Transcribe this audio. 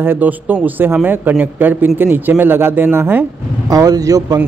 है दोस्तों, उसे हमें कनेक्टर पिन के नीचे में लगा देना है। और जो